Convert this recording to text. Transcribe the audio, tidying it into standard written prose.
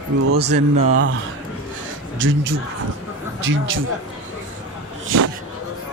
We was in Jinju.